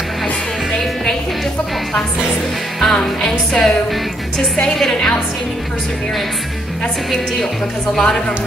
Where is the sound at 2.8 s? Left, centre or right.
Centre.